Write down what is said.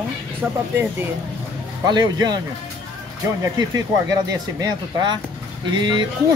Só para perder. Valeu, Johnny. Johnny, aqui fica o agradecimento, tá? E curta.